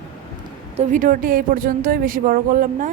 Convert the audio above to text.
তো ভিডিওটি এই পর্যন্তই, বেশি বড় করলাম না।